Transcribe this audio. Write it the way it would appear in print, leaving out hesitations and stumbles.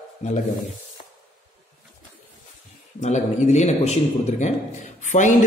நல்லா கவனிங்க, நல்லா கவனி. இதுலேயே நான் கொஸ்டின் கொடுத்துருக்கேன். ஃபைண்ட்.